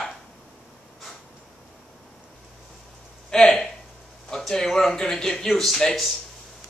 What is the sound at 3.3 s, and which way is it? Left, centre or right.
A man's voice, centre.